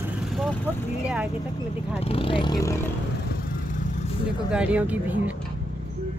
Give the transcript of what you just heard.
बहुत भीड़ है आगे तक, मैं दिखाती हूँ बैक कैमरा करके। देखो गाड़ियों की भीड़।